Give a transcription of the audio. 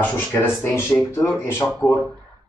Kereszténységtől, és akkor